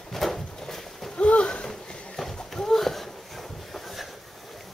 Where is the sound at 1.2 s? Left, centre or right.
Left.